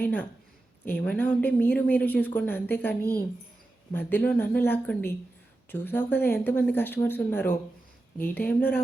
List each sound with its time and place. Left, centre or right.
0.0 s speech: centre